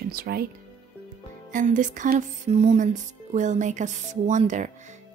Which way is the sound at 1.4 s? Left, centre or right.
Right.